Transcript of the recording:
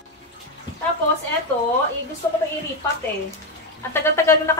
Tapos, eto, gusto ko ito i-repot eh. Ang tagal-tagal na.